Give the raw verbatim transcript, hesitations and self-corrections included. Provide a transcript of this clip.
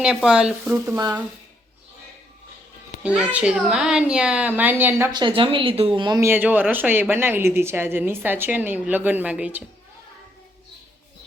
Pineapple ફ્રૂટમાં. અહીંયા છે માન્યા. માન્યા નકશે જમી લીધું. મમ્મીએ જો રસોઈ બનાવી લીધી છે. આજે નિશા છે ને એ લગ્નમાં ગઈ છે.